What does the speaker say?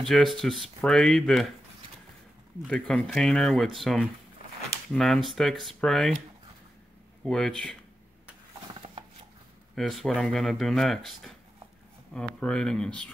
Just to spray the container with some non-stick spray, which is what I'm gonna do next. Operating instructions.